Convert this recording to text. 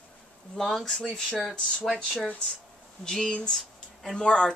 Long sleeve shirts, sweatshirts, jeans, and more art.